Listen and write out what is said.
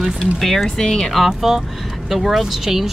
Was embarrassing and awful. The world's changed.